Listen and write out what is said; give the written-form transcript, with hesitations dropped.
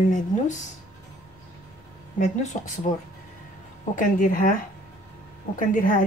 المعدنوس، معدنوس وقزبر، وكنديرها.